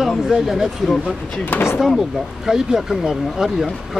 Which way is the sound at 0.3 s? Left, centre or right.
Centre.